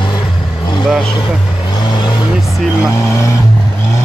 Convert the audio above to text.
Да, что-то не сильно.